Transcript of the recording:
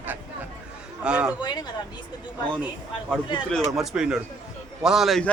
అవును, వాడు గుర్తులేదు, వాడు మర్చిపోయినాడు. పోదాంలే ఈసారి.